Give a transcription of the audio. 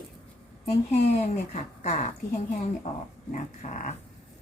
แห้งๆเนี่ยค่ะ กาบที่แห้งๆเนี่ยออกนะคะ